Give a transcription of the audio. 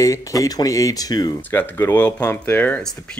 K20A2. It's got the good oil pump there. It's the